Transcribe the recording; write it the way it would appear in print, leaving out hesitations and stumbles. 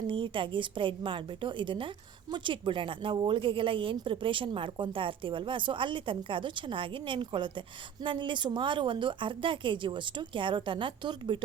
ನೀಟಾಗಿ ಸ್ಪ್ರೆಡ್ ಮಾಡಿಬಿಟ್ಟು ಇದನ್ನು ಮುಚ್ಚಿಟ್ಬಿಡೋಣ. ನಾವು ಹೋಳಿಗೆಗೆಲ್ಲ ಏನು ಪ್ರಿಪ್ರೇಷನ್ ಮಾಡ್ಕೊತಾ ಇರ್ತೀವಲ್ವ, ಸೊ ಅಲ್ಲಿ ತನಕ ಅದು ಚೆನ್ನಾಗಿ ನೆನ್ಕೊಳ್ಳುತ್ತೆ. ನಾನಿಲ್ಲಿ ಸುಮಾರು ಒಂದು ಅರ್ಧ ಕೆಜಿಯಷ್ಟು ಕ್ಯಾರೋಟನ್ನು ತುರಿದ್ಬಿಟ್ಟು.